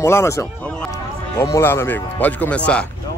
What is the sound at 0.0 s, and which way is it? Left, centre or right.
Speech, centre.